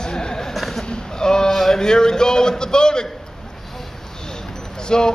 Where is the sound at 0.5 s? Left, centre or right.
Centre.